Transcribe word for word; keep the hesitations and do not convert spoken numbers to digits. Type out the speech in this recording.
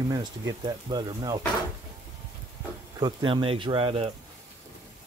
Minutes to get that butter melted. Cook them eggs right up.